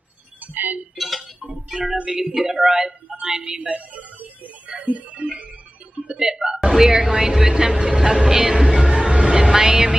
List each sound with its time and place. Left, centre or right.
0.4 s music: right
0.9 s clink: centre
1.4 s a sound: right
2.0 s speech: right
4.6 s music: right
6.1 s a woman's voice: right
8.7 s music: right